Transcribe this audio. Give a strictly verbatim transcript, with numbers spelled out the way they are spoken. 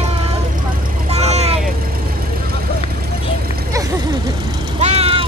Bye.